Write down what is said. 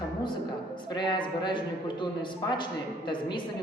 Музика сприяє збереженню культурної спадщини та зміцненню.